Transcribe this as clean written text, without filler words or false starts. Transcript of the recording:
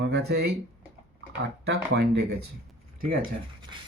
আমার কাছে এই 8টা কয়েন রেখেছি, ঠিক আছে।